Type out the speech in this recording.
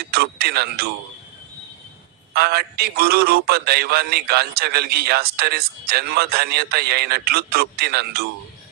తృప్తినందు. అట్టి గురు రూప దైవాన్ని గాంచగల్గి యాస్టరిస్క్ జన్మ ధన్యత యైనట్లు తృప్తినందు.